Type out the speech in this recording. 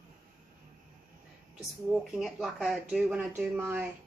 Just walking it like I do when I do my